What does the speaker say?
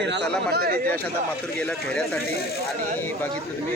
चला मंडळी, जश आता मथुर गेलं फेऱ्यासाठी आणि बघितलं तुम्ही.